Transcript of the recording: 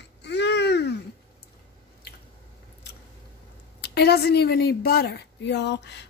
It doesn't even need butter, y'all.